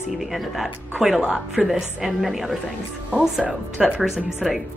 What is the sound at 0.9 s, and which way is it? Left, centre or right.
A woman's voice, centre.